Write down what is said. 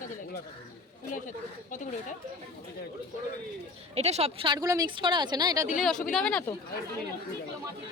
কত করে ওটা? এটা সব সারগুলো মিক্সড করা আছে না? এটা দিলেই অসুবিধা হবে না তো?